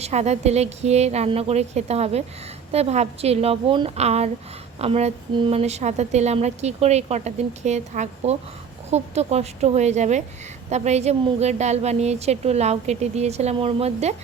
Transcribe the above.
সাদা তেলে ঘিয়ে রান্না করে খেতে হবে। তাই ভাবছি লবণ আর আমরা মানে সাদা তেল আমরা কী করে এই কটা দিন খেয়ে থাকবো, খুব তো কষ্ট হয়ে যাবে। তারপরে এই যে মুগের ডাল বানিয়েছি, একটু লাউ কেটে দিয়েছিলাম ওর মধ্যে।